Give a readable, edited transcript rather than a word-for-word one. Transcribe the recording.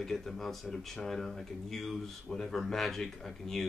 I get them outside of China, I can use whatever magic I can use.